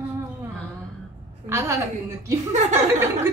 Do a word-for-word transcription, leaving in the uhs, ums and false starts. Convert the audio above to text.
아, 아가 같은 느낌.